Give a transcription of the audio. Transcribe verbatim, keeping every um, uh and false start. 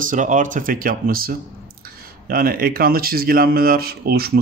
Sıra artifact yapması. Yani ekranda çizgilenmeler oluşması.